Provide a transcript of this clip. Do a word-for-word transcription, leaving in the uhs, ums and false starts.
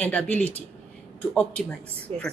And ability to optimize Yes.